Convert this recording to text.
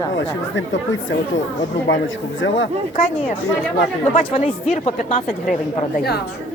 Але чим з ним топиться, ото одну баночку взяла. Ну, звісно. Ну, бач, вони здір по 15 гривень продають.